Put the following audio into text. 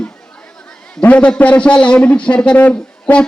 2013 সাল আওয়ামী লীগ সরকারের।